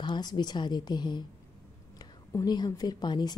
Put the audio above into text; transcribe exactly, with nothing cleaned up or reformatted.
घास बिछा देते हैं। उन्हें हम फिर पानी से।